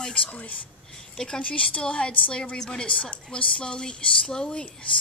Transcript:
Wilkes Booth. The country still had slavery, but it was slowly, slowly,